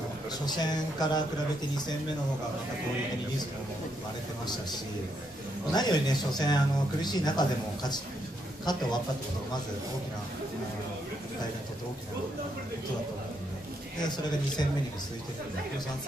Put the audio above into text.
初戦から比べて2戦目の方がまた攻撃にリズムも生まれてましたし、何よりね、初戦苦しい中でも勝って終わったってことがまず大きな代表にとって大きなことだと思うんで、それが2戦目にも続いてるので、この3戦。